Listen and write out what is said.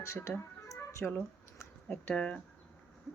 সেটা। চলো একটা।